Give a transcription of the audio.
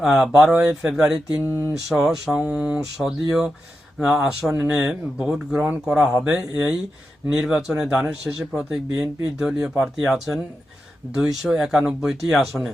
12 ফেব্রুয়ারি 300 সংসদীয় আসনে ভোট গ্রহণ করা হবে। এই নির্বাচনে ধানের শীষে প্রতীক বিএনপি দলীয় প্রার্থী আছেন 291টি আসনে।